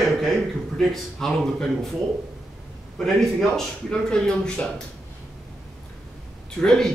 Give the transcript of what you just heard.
Okay, we can predict how long the penny will fall, but anything else we don't really understand. To really